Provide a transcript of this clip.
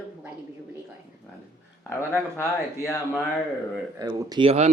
ভোগালী বিহু বুলি কয়। আৰু এটা কথা, এতিয়া আমাৰ উঠি অহা।